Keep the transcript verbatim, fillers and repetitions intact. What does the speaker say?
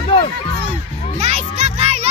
Nice ka, Carlo!